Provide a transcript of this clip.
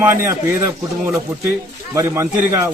సామాన్య పేద కుటుంబంలో పుట్టి మరి మంత్రిగా.